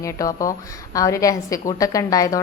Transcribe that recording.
കേട്ടോ. അപ്പോൾ ആ ഒരു രഹസ്യക്കൂട്ടൊക്കെ ഉണ്ടായതുകൊണ്ട്.